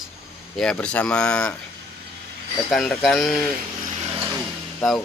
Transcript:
Ya, bersama rekan-rekan tahu.